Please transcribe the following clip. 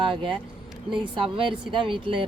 இன்னைக்கு சவ்வரிசி தான் வீட்டில்.